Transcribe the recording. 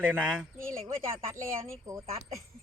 เลยนะ นี่เลยว่าจะตัดแล้วนี่กูตัด